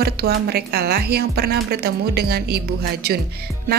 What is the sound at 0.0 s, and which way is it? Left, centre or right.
Speech, right.